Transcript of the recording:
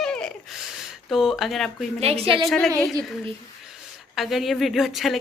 तो अगर आपको ये मेरा वीडियो अच्छा लगे, जीतूंगी। अगर ये वीडियो अच्छा लगे।